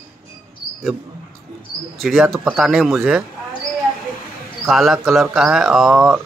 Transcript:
ये चिड़िया तो पता नहीं मुझे, काला कलर का है और।